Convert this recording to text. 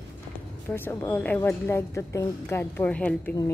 First of all, I would like to thank God for helping me.